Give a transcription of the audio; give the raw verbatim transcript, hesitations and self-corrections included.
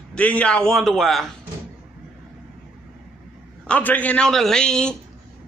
Then y'all wonder why. I'm drinking on the lean.